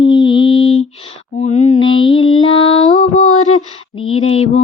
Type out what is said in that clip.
உன்னை இல்லா ஒரு நிறைவும்.